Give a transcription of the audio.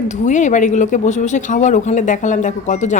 ধুয়ে এবার এগুলোকে বসে বসে খাবো। আর ওখানে দেখালাম দেখো কত।